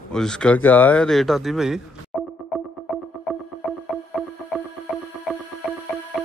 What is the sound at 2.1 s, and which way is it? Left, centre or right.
Music, centre.